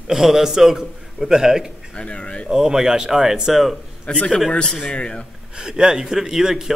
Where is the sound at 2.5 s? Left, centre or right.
Centre.